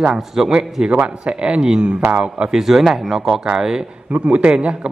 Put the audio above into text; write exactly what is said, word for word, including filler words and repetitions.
Dàng sử dụng ấy thì các bạn sẽ nhìn vào ở phía dưới này, nó có cái nút mũi tên nhé. Các